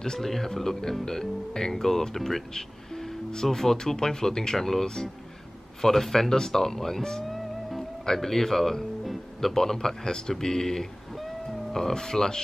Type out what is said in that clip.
Just let you have a look at the angle of the bridge. So for 2-point floating tremolos, for the Fender styled ones, I believe the bottom part has to be flush.